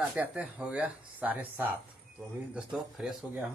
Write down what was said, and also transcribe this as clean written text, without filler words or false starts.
आते आते हो गया 7:30। तो अभी दोस्तों फ्रेश हो गया हूँ।